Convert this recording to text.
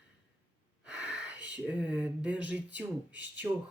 Де життю що.